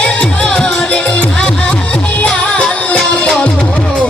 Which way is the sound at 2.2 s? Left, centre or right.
Left.